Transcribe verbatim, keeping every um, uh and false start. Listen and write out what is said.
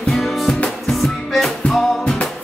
Used to sleep at all.